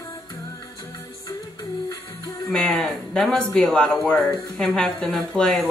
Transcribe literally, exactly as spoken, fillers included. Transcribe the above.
Man, that must be a lot of work. Him having to play.